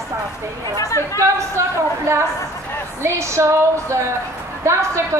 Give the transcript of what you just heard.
Santé. Alors, c'est comme ça qu'on place les choses dans ce.